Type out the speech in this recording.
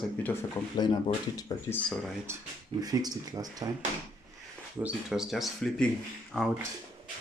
A bit of a complaint about it, but it's alright. We fixed it last time because it was just flipping out.